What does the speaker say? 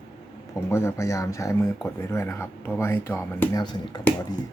ผมก็จะพยายามใช้มือกดไว้ด้วยนะครับ เพื่อว่าให้จอมันแนบสนิทกับ body.